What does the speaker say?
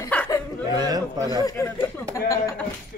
Muy bien, para.